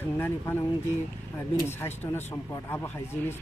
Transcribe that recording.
Thwngnani phano wngdi, bini saistono sompot abo hai jinis.